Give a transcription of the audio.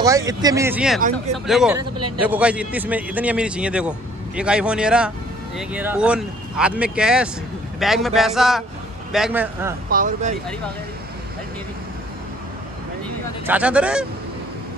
भाई इतनी अमीरी चाहिए, देखो देखो गाइस इतनी इसमें इतनी अमीरी चाहिए। देखो एक आईफोन ये रहा, फोन हाथ में कैश, बैग में पैसा, बैग में हाँ। Power bank. चाचा तेरे।